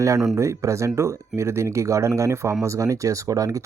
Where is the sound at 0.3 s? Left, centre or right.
Right.